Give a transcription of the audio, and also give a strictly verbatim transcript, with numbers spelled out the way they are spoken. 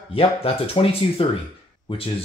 Yep, that's a twenty-two thirty, which is